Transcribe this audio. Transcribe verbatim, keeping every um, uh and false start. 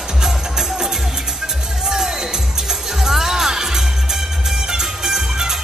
Ah.